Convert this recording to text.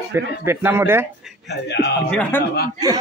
Vietnam-ode?